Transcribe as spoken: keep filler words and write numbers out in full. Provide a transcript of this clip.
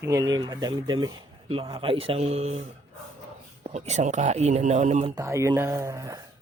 Tingnan niyo, madami-dami. Makakaisang isang kainan na naman tayo na.